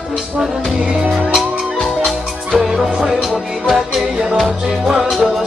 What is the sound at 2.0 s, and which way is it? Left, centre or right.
Music, centre.